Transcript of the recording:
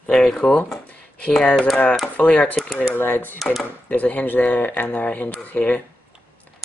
Very cool. He has fully articulated legs. There's a hinge there, and there are hinges here.